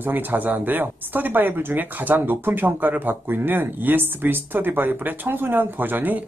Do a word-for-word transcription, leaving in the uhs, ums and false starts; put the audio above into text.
명성이 자자한데요. 스터디 바이블 중에 가장 높은 평가를 받고 있는 ESV 스터디 바이블의 청소년 버전이.